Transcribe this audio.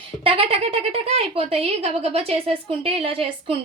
టక టక టక టక అయిపోతాయి గబగబా చేసేసుకుంటే. ఇలా చేసుకుంటే.